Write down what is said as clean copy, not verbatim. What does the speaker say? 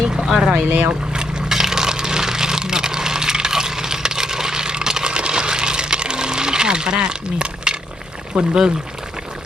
นี่ก็อร่อยแล้ว เนาะ หอมขนาดนี่ คนเบิ่ง